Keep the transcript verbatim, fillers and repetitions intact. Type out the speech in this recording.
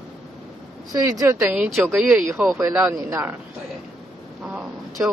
所以就等于九个月以后回到你那儿。对。哦，就。